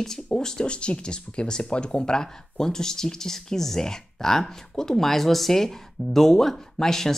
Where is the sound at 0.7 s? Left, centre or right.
Left.